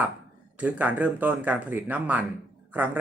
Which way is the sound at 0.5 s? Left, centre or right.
Centre.